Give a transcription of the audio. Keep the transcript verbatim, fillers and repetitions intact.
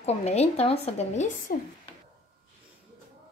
Comer então essa delícia?